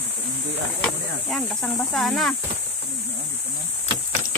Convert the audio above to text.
Yan, basang-basa na.